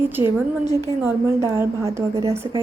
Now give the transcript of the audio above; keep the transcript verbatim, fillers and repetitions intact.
जेवण म्हणजे काही नॉर्मल डाळ भात वगैरे असं काही.